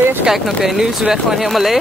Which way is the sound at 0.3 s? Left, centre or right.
Centre.